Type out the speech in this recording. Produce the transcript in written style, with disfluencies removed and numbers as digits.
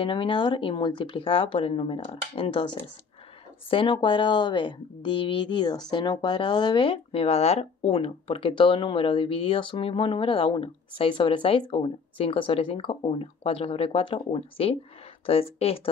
Denominador y multiplicaba por el numerador. Entonces, seno cuadrado de b dividido seno cuadrado de b me va a dar 1, porque todo número dividido su mismo número da 1. 6 sobre 6, 1. 5 sobre 5, 1. 4 sobre 4, 1, ¿sí? Entonces, esto